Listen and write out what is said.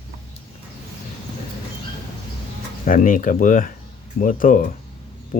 อันนี้ก็เบอร์โทร